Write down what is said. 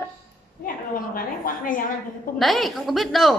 Đấy, con có biết đâu.